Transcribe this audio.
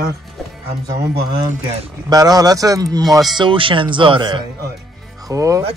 همزمان با هم درگیر. برای حالت ماسه و شنزاره. آره. خب.